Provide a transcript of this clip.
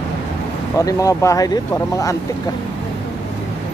Parang yung mga bahay dito, parang mga antik ah.